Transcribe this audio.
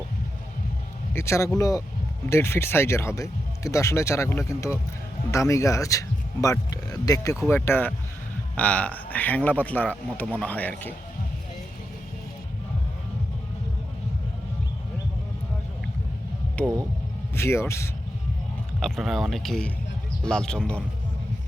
এই চারাগুলো 1.5 ফিট সাইজের হবে, কিন্তু আসলে চারাগুলো কিন্তু দামি গাছ, বাট দেখতে খুব একটা হ্যাংলা পাতলা মতো মনে হয় আর কি। তো ভিউয়ার্স, আপনারা অনেকেই লাল চন্দন।